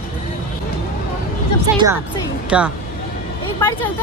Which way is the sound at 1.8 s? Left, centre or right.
Centre.